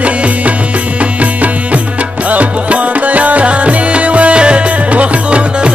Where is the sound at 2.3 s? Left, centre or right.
Right.